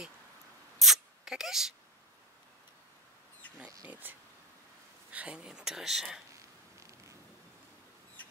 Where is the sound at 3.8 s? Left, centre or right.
Right; by 6.2 s centre.